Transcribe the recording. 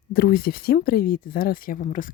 Друзі, всім привіт! Зараз я вам розкажу.